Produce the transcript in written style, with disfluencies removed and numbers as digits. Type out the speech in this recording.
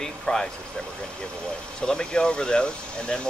Prizes that we're going to give away. So let me go over those, and then